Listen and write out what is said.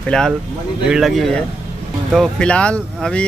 फिलहाल भीड़ लगी हुई है। तो फिलहाल अभी।